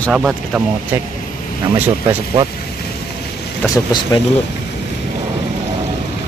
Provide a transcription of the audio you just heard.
Sahabat, kita mau cek namanya survei spot. Kita survei dulu.